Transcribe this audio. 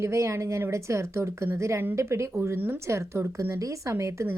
ഉലുവയാണ് ഞാനിവിടെ ചേർത്ത് കൊടുക്കുന്നത്. 2 പിടി ഉഴുന്നും ചേർത്ത് കൊടുക്കുന്നുണ്ട്. ഈ സമയത്ത് നിങ്ങൾ